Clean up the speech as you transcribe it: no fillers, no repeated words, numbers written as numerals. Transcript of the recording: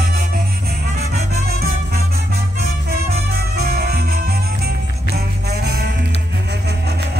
(no speech)